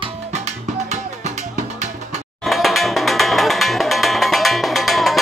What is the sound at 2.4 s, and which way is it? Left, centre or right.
Music, centre.